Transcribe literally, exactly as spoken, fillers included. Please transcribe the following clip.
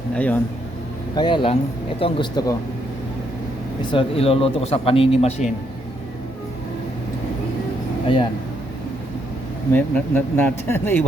Ayun. Kaya lang, ito ang gusto ko. Isa, iluluto ko sa panini machine. Ayan. May, na, na, na, naiwan.